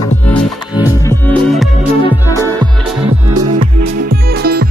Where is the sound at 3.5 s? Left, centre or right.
Right.